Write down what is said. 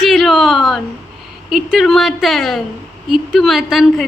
Elon, itu matan, itu matan.